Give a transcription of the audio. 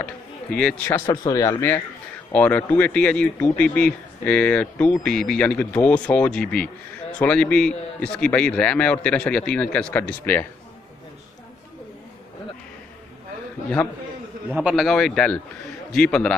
ये 6600 रियाल में है और 280 है जी, 2 TB यानी कि 200 GB, 16 GB इसकी भाई रैम है और 13.3 इंच का इसका डिस्प्ले है। यहाँ पर लगा हुआ है डेल G15।